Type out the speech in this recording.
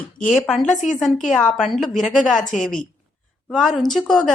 ఏ పండ్ల సీజన్కి ఆ పండ్లు విరగగాచేవి. వారుంచుకోగా.